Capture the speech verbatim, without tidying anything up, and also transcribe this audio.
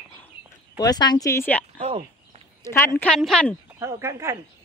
我上去一下。哦，看看看。好，看看。